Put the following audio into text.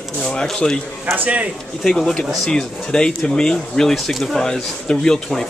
You know, actually, you take a look at the season. Today, to me, really signifies the real 20.